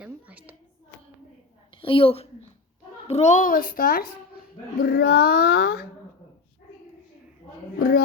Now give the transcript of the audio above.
Açtım. Yok. Brawl Stars.